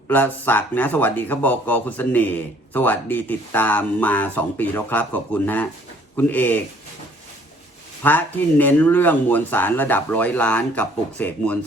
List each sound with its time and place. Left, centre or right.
0.1 s speech: centre
8.0 s speech: centre